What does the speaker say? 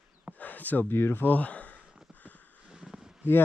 It's so beautiful. Yeah.